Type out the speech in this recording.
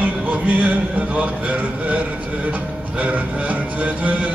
Tengo miedo a perderte, perderte.